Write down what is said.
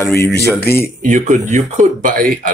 And we recently... You could buy a